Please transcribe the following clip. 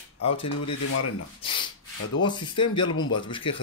عاوتاني يولي démarrer لنا. هذا هو ال système ديال البومبات باش كيخدم.